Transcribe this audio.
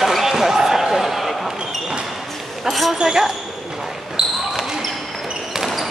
But how's I got?